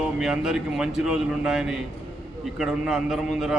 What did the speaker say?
మీ అందరికీ మంచి రోజులు ఉన్నాయని ఇక్కడ ఉన్న అందరి ముందర.